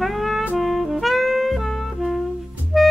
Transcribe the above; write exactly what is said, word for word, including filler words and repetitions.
(no speech)